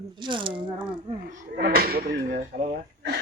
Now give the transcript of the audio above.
எத்தனை பஸ் போட்டிருக்கீங்க கலவை?